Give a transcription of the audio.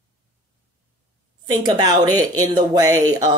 Think about it in the way